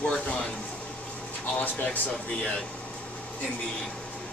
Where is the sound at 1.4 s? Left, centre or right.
Left.